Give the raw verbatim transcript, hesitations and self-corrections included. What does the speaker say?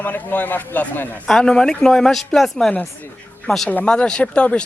মানে নয় মাস plus minus. আনুমানিক নয় মাস প্লাস মাইনাস। মাশাল্লাহ, মাজার শেপটাও বেশ।